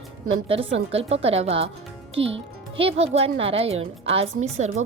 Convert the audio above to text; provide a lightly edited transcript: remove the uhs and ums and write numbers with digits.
नंतर संकल्प करावा की हे भगवान नारायण, आज मी सर्व